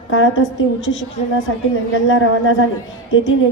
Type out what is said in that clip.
काळातच ते उच्च शिक्षणासाठी लंडनला रवाना झाले. तेथील.